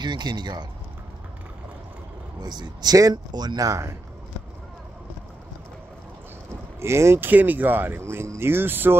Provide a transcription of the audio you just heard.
You in kindergarten? Was it 10 or 9? In kindergarten, when you saw